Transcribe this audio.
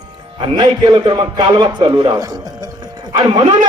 आणि नाही केलं तर मग कालवाच चालू राहतो. आणि म्हणून.